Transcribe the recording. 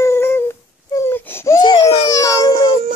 Say mama.